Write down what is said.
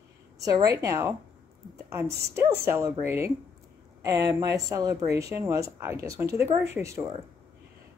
So right now, I'm still celebrating, and my celebration was I just went to the grocery store.